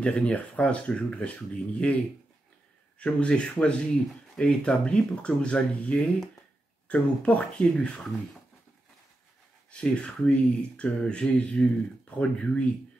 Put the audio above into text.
Dernière phrase que je voudrais souligner, je vous ai choisi et établi pour que vous alliez, que vous portiez du fruit. Ces fruits que Jésus produit.